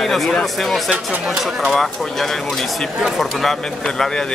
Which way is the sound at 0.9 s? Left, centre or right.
Centre.